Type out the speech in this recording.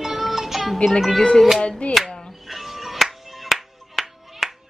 Ginagigil si Daddy, ah.